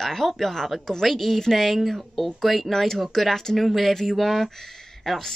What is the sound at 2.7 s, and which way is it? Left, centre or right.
Speech, centre.